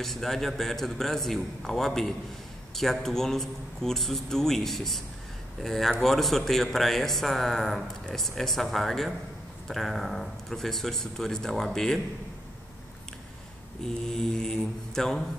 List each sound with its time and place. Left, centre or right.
0.0 s speech: centre
13.8 s mantra: centre